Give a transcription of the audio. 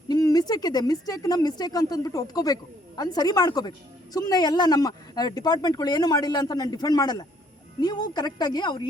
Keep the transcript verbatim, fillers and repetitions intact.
ನಿಮ್ಮ ಮಿಸ್ಟೇಕ್ ಇದೆ, ಮಿಸ್ಟೇಕ್ನ ಮಿಸ್ಟೇಕ್ ಅಂತಂದ್ಬಿಟ್ಟು ಒಪ್ಕೋಬೇಕು, ಅದನ್ನ ಸರಿ ಮಾಡ್ಕೋಬೇಕು. ಸುಮ್ಮನೆ ಎಲ್ಲ ನಮ್ಮ ಡಿಪಾರ್ಟ್ಮೆಂಟ್ಗಳು ಏನು ಮಾಡಿಲ್ಲ ಅಂತ ನಾನು ಡಿಫೆಂಡ್ ಮಾಡಲ್ಲ. ನೀವು ಕರೆಕ್ಟಾಗಿ ಅವ್ರು.